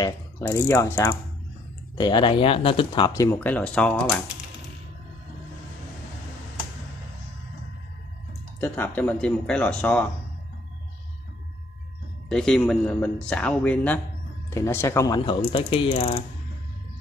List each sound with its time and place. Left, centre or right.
0.0 s speech: centre
8.5 s speech: centre
12.3 s speech: centre; by 16.2 s left